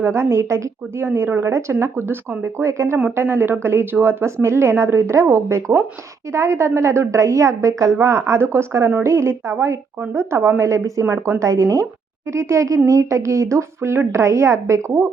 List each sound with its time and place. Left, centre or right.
0.0 s a woman's voice: right
3.2 s a woman's voice: right
11.0 s a woman's voice: right
11.3 s speech: right